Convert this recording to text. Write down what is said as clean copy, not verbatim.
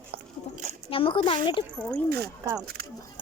നമുക്കൊന്ന് അങ്ങോട്ട് പോയി നോക്കാം.